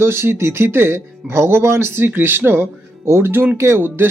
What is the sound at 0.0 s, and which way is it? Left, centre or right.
Speech, right.